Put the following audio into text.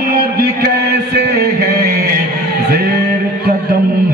कैसे हैं ज़ेर कदम।